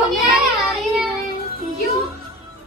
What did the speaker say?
क्यों?